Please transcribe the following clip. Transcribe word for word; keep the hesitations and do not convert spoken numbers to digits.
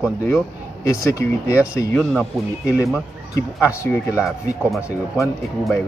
Kont de yo, e sekirite a se youn nan premye eleman ki pou asire ke lavi kòmanse reprann e ki pou bay.